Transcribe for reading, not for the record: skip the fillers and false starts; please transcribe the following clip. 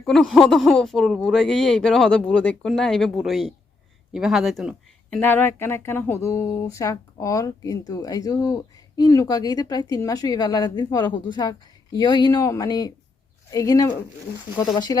কোনো হদ ফরুল বুড়ো গিয়ে, এইবার হদ বুড়ো দেখুন না, এইবার বুড়োই, ইবা হা যাইতো ন। এন্ডে আরো এক্কানা এক্কানা হদু শাক অর, কিন্তু এই যে ইন লুকা গিয়ে দে প্রায় 3 মাস অই ফেলার, একদিন ফরে হদু শাক ইয়ো ইনো মানে এগিনে গতবার শিলা।